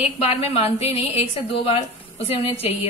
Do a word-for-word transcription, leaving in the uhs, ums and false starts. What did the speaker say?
एक बार में मानते ही नहीं, एक से दो बार उसे उन्हें चाहिए।